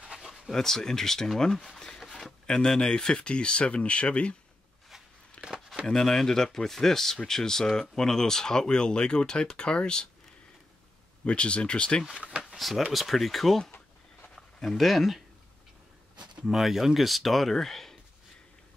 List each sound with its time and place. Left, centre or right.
0.5 s speech: centre
2.0 s a sound: centre
2.4 s speech: left
5.4 s a sound: left
5.9 s speech: centre; by 10.0 s left
11.2 s speech: left
12.2 s drawer open or close: right
12.5 s speech: centre
14.6 s speech: centre
16.6 s speech: centre